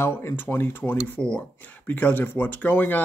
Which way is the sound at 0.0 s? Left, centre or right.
Left.